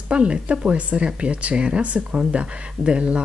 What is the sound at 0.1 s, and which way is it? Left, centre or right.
Speech, centre.